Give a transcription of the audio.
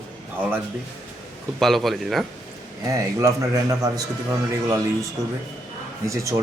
ভালো লাগবে। খুব ভালো কোয়ালিটি না? হ্যাঁ, এগুলো আপনার র্যান্ডার সার্ভিস করতে পারবেন, রেগুলারলি ইউজ করবে। নিচে।